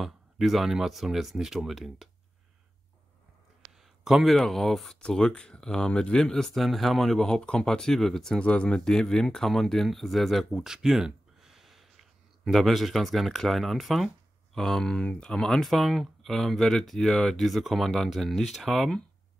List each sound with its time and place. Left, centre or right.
0.0 s speech: centre
3.8 s a sound: centre
4.4 s speech: centre
5.0 s speech: centre
8.4 s speech: left
8.6 s speech: centre
10.5 s a sound: centre
13.4 s speech: centre
14.6 s speech: centre
15.2 s speech: centre
17.4 s speech: centre